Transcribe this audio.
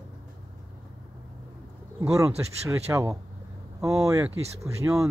Górą coś przyleciało. O, jakiś spóźniony.